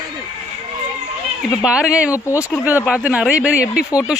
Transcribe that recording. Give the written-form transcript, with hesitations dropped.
இப்போ பாருங்க, இவங்க போஸ்ட் கொடுக்குறத பார்த்து நிறைய பேர் எப்படி ஃபோட்டோ.